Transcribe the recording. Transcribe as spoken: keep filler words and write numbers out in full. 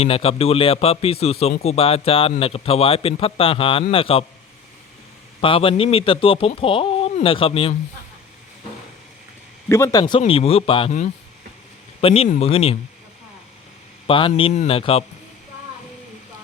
นะครับดูแลพระภิกษุสงฆ์ครูบาอาจารย์นะครับถวายเป็นภัตตาหารนะครับ ปลาวันนี้มีแต่ตัวผอมๆนะครับเนี่ย หรือมันตั้งส่งหนีมือป่าหึ ปลานิ่นมือนี่ ปลานินนะครับ